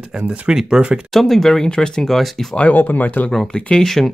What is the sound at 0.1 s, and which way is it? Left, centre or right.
Speech, centre.